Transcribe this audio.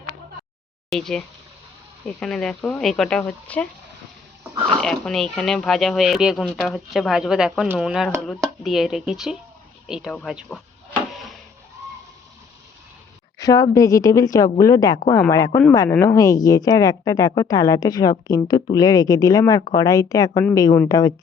এই যে এখানে দেখো এই কটা হচ্ছে। আর এখন এইখানে ভাজা হয়ে বেগুনটা হচ্ছে ভাজবো। দেখো নুন আর হলুদ দিয়ে রেখেছি, এইটাও ভাজবো। সব ভেজিটেবল চপগুলো দেখো আমার এখন বানানো হয়ে গিয়েছে। আর একটা দেখো থালাতে সব কিন্তু তুলে রেখে দিলাম। আর কড়াইতে এখন বেগুনটা হচ্ছে।